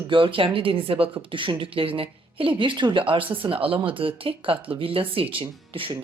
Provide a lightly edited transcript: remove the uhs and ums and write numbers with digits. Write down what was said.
Görkemli denize bakıp düşündüklerini, hele bir türlü arsasını alamadığı tek katlı villası için düşündüklerini.